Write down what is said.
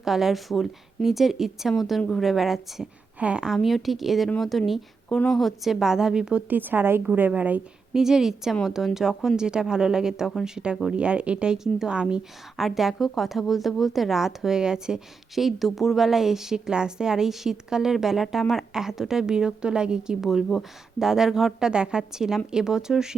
Colourful, নিজের ইচ্ছা মতন ঘুরে বেড়াচ্ছে। হ্যাঁ, আমিও ঠিক এদের মতনই কোনো হচ্ছে বাধা বিপত্তি ছাড়াই ঘুরে বেড়াই, নিজের ইচ্ছা মতন, যখন যেটা ভালো লাগে তখন সেটা করি। আর এটাই কিন্তু আমি। আর দেখো, কথা বলতে বলতে রাত হয়ে গেছে। সেই দুপুরবেলায় এসেছি ক্লাসে। আর এই শীতকালের বেলাটা আমার এতটা বিরক্ত লাগে কি বলবো। দাদার ঘরটা দেখাচ্ছিলাম, এবছর।